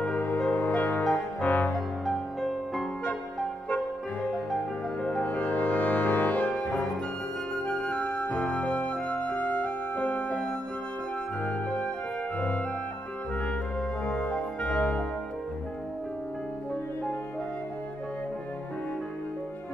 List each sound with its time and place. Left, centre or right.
0.5 s music: left
2.0 s music: centre
5.2 s music: left
6.5 s music: centre
12.4 s music: left
14.0 s music: centre